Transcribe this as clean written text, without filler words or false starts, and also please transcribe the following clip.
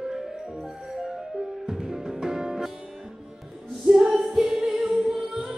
Just give me one.